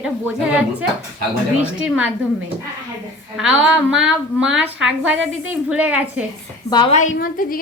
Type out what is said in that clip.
এটা বোঝা যাচ্ছে বৃষ্টির মাধ্যমে। হাওয়া মা মা শাক ভাজা দিতেই ভুলে গেছে, বাবা এইমাত্র।